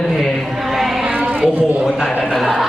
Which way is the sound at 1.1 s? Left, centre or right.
Right.